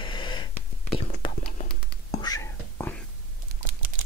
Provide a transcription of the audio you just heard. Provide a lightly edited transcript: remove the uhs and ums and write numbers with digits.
Ему, по-моему, уже он.